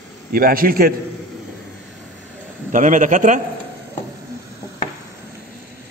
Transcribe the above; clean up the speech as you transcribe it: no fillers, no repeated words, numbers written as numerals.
يبقى هشيل كده. تمام يا دكاترة؟